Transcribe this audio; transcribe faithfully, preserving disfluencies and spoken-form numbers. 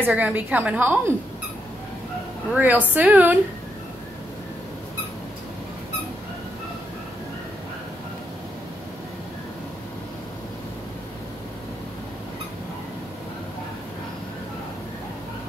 Are gonna be coming home real soon.